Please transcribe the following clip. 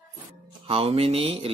How many